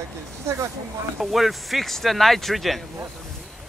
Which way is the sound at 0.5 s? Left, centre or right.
Right.